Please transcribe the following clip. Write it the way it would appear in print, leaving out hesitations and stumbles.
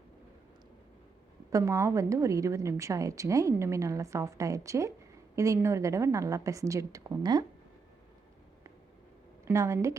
இப்போ மாவு வந்து ஒரு 20 நிமிஷம் ஆயிடுச்சுங்க. இன்னுமே நல்லா சாஃப்ட் ஆயிடுச்சு. இதை இன்னொரு தடவை நல்லா பிசைஞ்சு எடுத்துக்கோங்க. நான் வந்து